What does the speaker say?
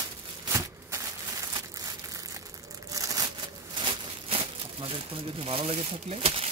আপনাদের কোনো কিছু ভালো লেগে থাকলে।